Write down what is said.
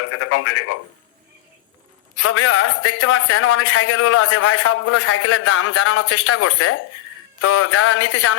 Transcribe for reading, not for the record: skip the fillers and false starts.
Complete পাবেন। So viewers, দেখতে পাচ্ছেন অনেক সাইকেলগুলো আছে ভাই, সবগুলো সাইকেলের দাম জানানোর চেষ্টা করছে। তো যারা নিতে চান।